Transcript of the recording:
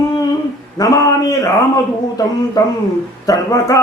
నమామి రామదూతం తం. సర్వకా.